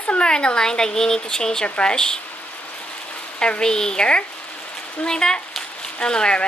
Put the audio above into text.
Somewhere in the line that you need to change your brush every year, something like that. I don't know where I read.